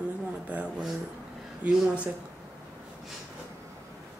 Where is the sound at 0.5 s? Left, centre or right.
Centre.